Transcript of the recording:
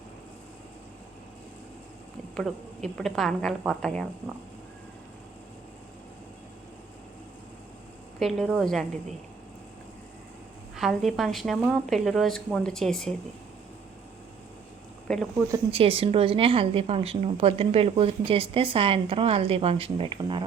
ఇప్పుడు పానకాల కొత్తగా వెళ్తున్నాం. పెళ్లి రోజు అండి ఇది. హల్దీ ఫంక్షన్ ఏమో పెళ్లి రోజుకు ముందు చేసేది. పెళ్లి కూతురుని చేసిన రోజునే హల్దీ ఫంక్షన్. పొద్దున్న పెళ్లి కూతురుని చేస్తే సాయంత్రం హల్దీ ఫంక్షన్ పెట్టుకున్నారు.